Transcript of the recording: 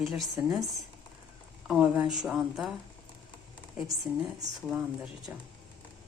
Bilirsiniz. Ama ben şu anda hepsini sulandıracağım.